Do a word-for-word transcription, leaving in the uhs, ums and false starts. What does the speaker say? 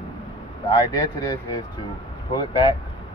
The idea to this is to pull it back.